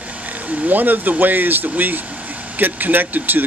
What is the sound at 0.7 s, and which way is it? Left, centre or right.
Speech, right.